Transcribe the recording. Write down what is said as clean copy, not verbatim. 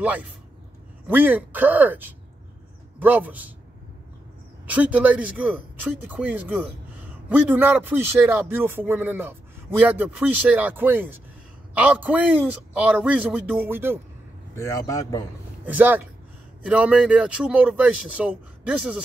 Life. We encourage brothers, treat the ladies good, treat the queens good. We do not appreciate our beautiful women enough. We have to appreciate our queens. Our queens are the reason we do what we do. They are backbone. Exactly. You know what I mean? They are true motivation. So this is a